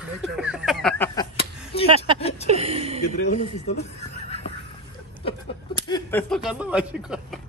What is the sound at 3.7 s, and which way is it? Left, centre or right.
Neigh, centre.